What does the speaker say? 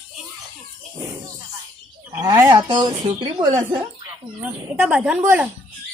હા, આ તો છોકરી બોલે છે. એ તો બધાને બોલો.